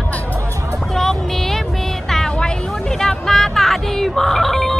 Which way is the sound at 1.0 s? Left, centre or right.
Centre.